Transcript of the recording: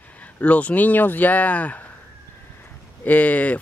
Los niños ya